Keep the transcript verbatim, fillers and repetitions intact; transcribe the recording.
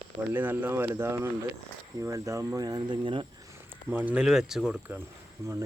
വള്ളി നല്ല വലുതാവണുണ്ട്. ഈ വലുതാകുമ്പോൾ ഞാനിതിങ്ങനെ മണ്ണിൽ വെച്ച് കൊടുക്കുകയാണ്. മണ്ണിൽ.